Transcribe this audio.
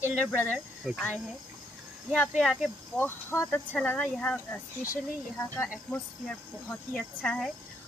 Elder brother आए हैं। यहाँ पे आके बहुत अच्छा लगा। यहाँ स्पेशली यहाँ का एटमॉस्फेयर बहुत ही अच्छा है।